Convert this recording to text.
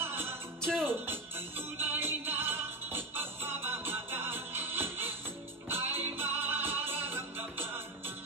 2.